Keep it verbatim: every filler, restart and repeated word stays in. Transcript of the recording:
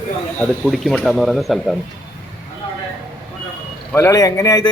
അത് കുടുക്കിമൊട്ട എന്ന് പറയുന്ന സ്ഥലത്താണ്. മുതലാളി, എങ്ങനെയാ ഇത്?